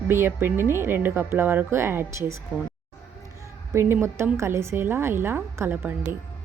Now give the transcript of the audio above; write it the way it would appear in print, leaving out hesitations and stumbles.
బియ్య పిండిని 2 కప్పుల వరకు యాడ్ చేసుకోండి. పిండి మొత్తం కలిసేలా ఇలా కలపండి.